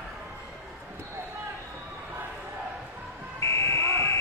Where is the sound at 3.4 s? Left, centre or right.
Left.